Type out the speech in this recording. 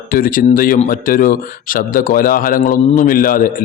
മറ്റൊരു ചിന്തയും മറ്റൊരു ശബ്ദ കോലാഹലങ്ങളൊന്നുമില്ലാതെ.